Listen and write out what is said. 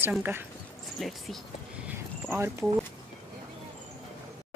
आश्रम का। Let's see. और।